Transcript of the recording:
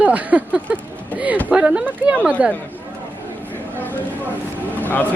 Parana mı kıyamadın?